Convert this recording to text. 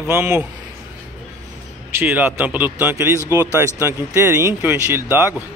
Vamos tirar a tampa do tanque ali, esgotar esse tanque inteirinho que eu enchi ele d'água.